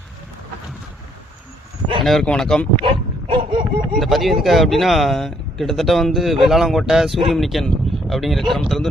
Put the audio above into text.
அனைவருக்கும் வணக்கம். இந்த பதிவு எதுக்காக அப்படின்னா, கிட்டத்தட்ட வந்து வெள்ளாளங்கோட்டை சூரியமணிக்கன் அப்படிங்கிற கிராமத்துலேருந்து